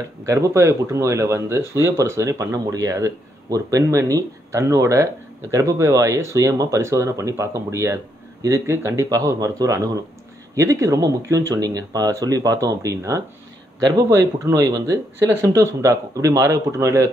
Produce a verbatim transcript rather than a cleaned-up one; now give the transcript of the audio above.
கர்ப்பப்பை புற்றுநோயில் வந்து சுய பரிசோதனை பண்ண முடியாது. ஒரு பெண்மணி தன்னோட கர்ப்பப்பை வாயை சுயமாக பரிசோதனை பண்ணி பார்க்க முடியாது. இதுக்கு கண்டிப்பாக ஒரு மருத்துவர் அணுகணும். எதுக்கு இது ரொம்ப முக்கியம்னு சொன்னீங்க பா சொல்லி பார்த்தோம் அப்படின்னா, கர்ப்பப்பை புற்றுநோய் வந்து சில சிம்டம்ஸ் உண்டாக்கும். இப்படி மாரக புற்றுநோயில்.